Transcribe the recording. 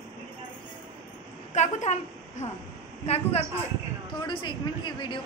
काकू थांब. हां काकू, काकू, थोडंसं एक मिनिट, हे व्हिडिओ.